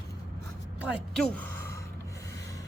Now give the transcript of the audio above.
പറ്റൂ.